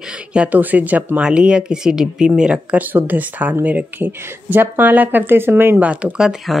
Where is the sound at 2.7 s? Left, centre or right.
Right.